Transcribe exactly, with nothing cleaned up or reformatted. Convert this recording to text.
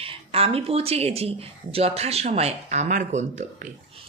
আমি পৌঁছে গেছি যথাসময় আমার গন্তব্যে।